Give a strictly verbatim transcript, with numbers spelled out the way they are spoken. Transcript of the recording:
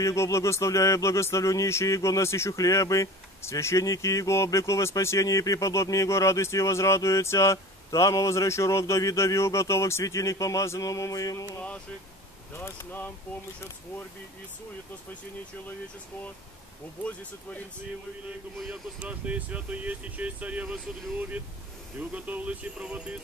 Его благословляю, благословлю нищие Его, насыщу хлебы. Священники Его облеку во спасение, и преподобные Его радостью возрадуются. Тамо возвращу рог Давидови, уготовах светильник помазанному моему. Наших. Даждь нам помощь от скорби и суетно спасение человеческого. О Бозе сотворим Твоему великому, яко страшно и свято есть, и честь царева суд любит, и уготовил еси правоты.